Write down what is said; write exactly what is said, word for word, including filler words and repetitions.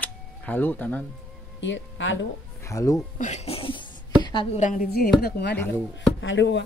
Halu tanan. Iya, halu. Halu. Halu urang di sini mah kumaha deui. Halu. Halu.